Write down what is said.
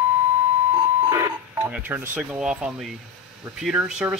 I'm going to turn the signal off on the repeater service.